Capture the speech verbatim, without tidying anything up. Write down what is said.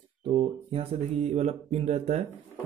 तो यहाँ से देखिए ये वाला पिन रहता है।